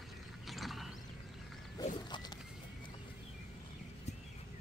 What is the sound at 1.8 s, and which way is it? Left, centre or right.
Wild animals, centre.